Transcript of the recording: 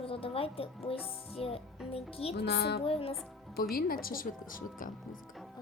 Давайте ось не кіт з собою у нас. Повільна чи швидка музика?